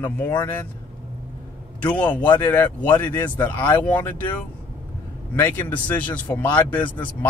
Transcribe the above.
The morning, doing what it is that I want to do, making decisions for my business,